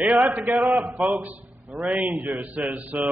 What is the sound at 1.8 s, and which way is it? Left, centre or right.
A man's voice, right.